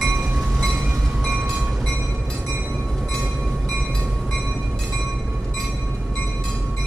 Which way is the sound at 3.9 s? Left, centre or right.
Centre.